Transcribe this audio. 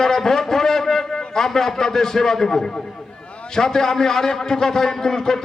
আপনারা ভোট দেবেন, আমরা আপনাদের সেবা দেব। সাথে আমি আরেকটু কথা ইনক্লুড করতে।